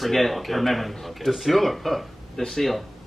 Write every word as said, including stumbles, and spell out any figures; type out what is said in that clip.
Okay, Forget her memories. Okay. The seal or Puck? The seal.